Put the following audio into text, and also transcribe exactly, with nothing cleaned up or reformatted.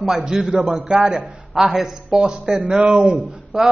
Uma dívida bancária? A resposta é não.